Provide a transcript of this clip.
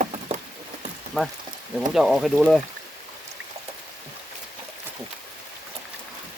มาเดี๋ยวผมจะเอาออกให้ดูเลย